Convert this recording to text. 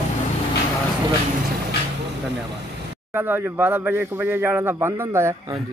सहूलत मिल सके। धन्यवाद। 12 बजे, 1 बजे जाना तां बंद होंदा ऐ। हां जी।